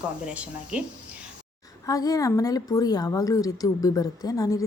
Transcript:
Combination ಆಗಿ. ಹಾಗೆ ನಮ್ಮನೇಲಿ ಪೂರಿ ಯಾವಾಗಲೂ ಈ ರೀತಿ ಉಬ್ಬಿ ಬರುತ್ತೆ. ನಾನು ಈ ರೀತಿ.